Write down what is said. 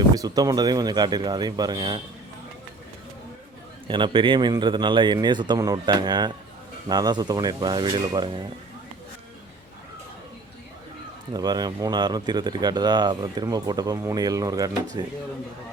எப்படி சுத்தம் பண்ணுறதையும் கொஞ்சம் காட்டியிருக்கேன், அதையும் பாருங்கள். ஏன்னா பெரிய மீன்றதுனால என்னையே சுத்தம் பண்ண விட்டாங்க. நான் தான் சுத்தம் பண்ணியிருப்பேன். வீடியோவில் பாருங்கள். இந்த பாருங்கள், 3628 காட்டுதா. அப்புறம் திரும்ப போட்டப்போ 3700 காட்டுனுச்சு.